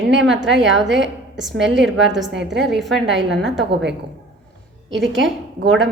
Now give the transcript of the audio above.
ಎಣ್ಣೆ ಮಾತ್ರ ಯಾವುದೇ ಸ್ಮೆಲ್ ಇರಬಾರ್ದು ಸ್ನೇಹಿತರೆ, ರಿಫೈನ್ಡ್ ಆಯಿಲನ್ನು ತಗೋಬೇಕು. ಇದಕ್ಕೆ ಗೋಡಂಬಿ.